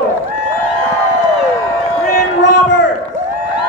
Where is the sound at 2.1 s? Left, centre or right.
Left.